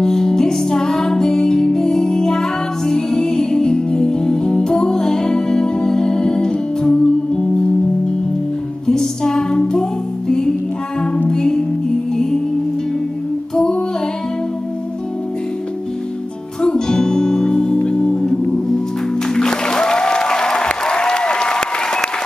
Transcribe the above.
This time, baby, I'll be bulletproof. This time, baby, I'll be bulletproof.